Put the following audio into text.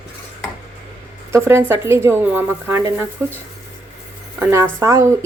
તો ફ્રેન્ડ્સ, આટલી જો હું આમાં ખાંડ નાખું છું અને આ સાવ.